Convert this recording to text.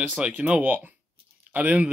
It's like, you know what? At the end of